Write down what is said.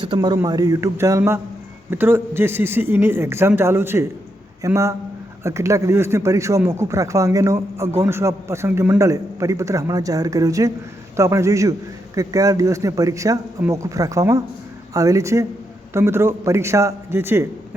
તમારું મારી યુટ્યુબ ચેનલમાં. મિત્રો, જે સીસીઈની એક્ઝામ ચાલુ છે એમાં કેટલાક દિવસની પરીક્ષાઓ મોકૂફ રાખવા અંગેનો ગૌણ સેવા પસંદગી મંડળે પરિપત્ર હમણાં જાહેર કર્યો છે. તો આપણે જોઈશું કે કયા દિવસની પરીક્ષા મોકૂફ રાખવામાં આવેલી છે. તો મિત્રો, પરીક્ષા જે છે.